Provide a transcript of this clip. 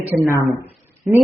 చున్నాము.